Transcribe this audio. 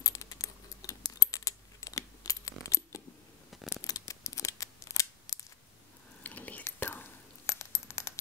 Listo.